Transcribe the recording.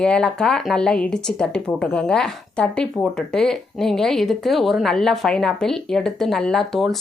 ஏலக்காய் நல்லா இடித்து தட்டி போட்டுக்கோங்க. தட்டி போட்டுட்டு நீங்கள் இதுக்கு ஒரு நல்ல பைனாப்பிள் எடுத்து நல்லா தோல்.